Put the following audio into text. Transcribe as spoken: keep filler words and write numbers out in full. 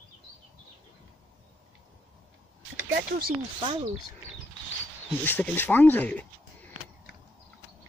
I can actually see his fangs. He's sticking his fangs out.